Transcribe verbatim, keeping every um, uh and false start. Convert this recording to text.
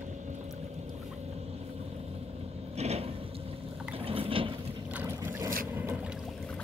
(no speech)